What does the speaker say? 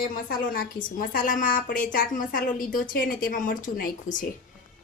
મસાલો નાખીશું. મસાલામાં આપણે ચાટ મસાલો લીધો છે અને તેમાં મરચું નાખ્યું છે.